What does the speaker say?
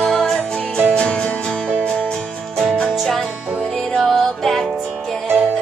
Feet. I'm trying to put it all back together.